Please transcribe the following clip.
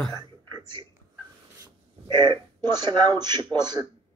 Dalje u principu. To se nauči posle.